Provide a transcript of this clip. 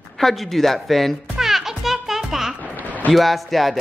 How'd you do that, Finn? You asked Dad.